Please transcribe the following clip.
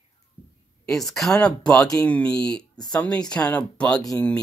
It's kind of bugging me. Something's kind of bugging me.